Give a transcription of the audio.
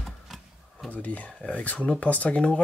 Also die RX100 passt da genau rein.